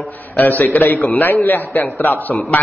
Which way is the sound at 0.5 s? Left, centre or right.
Left.